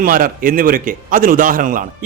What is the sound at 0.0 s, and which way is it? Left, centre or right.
A man's voice, right.